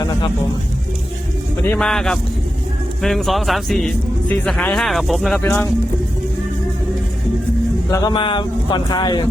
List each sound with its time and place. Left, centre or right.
0.0 s music: centre
1.6 s a man's voice: centre
7.9 s speech: centre